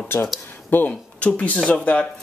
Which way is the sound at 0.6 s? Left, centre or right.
Left.